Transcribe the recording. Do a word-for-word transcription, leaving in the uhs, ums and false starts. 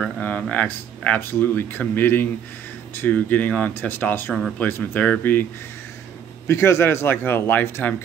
Um, absolutely committing to getting on testosterone replacement therapy, because that is like a lifetime.